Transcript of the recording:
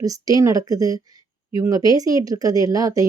ட்விஸ்ட்டே நடக்குது. இவங்க பேசிக்கிட்டு இருக்கிறது எல்லாத்தையும்.